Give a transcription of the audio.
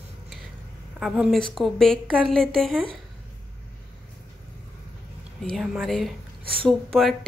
अब हम इसको बेक कर लेते हैं। ये हमारे सुपर।